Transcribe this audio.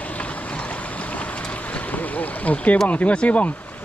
Okey bang, terima kasih bang.